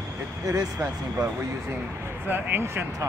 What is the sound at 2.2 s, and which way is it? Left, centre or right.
Speech, right.